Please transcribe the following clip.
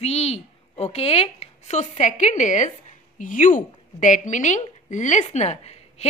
V. Okay. So second is U, that meaning listener.